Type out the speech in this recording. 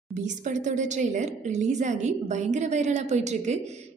Beast படத்தோட trailer release ஆகி பயங்கர வைரலாக போயிட்டுருக்கு.